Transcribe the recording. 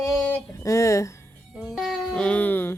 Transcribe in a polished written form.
เออ